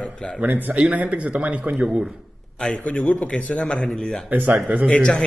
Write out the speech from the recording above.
Bueno, entonces hay una gente que se toma anís con yogur. Ahí es con yogur porque eso es la marginalidad. Exacto, eso sí. Echas.